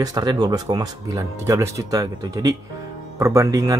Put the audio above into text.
Startnya 12,9, 13 juta gitu. Jadi perbandingan.